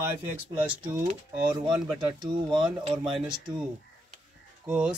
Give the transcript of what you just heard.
5x plus 2 और 1/2 1 और -2 को।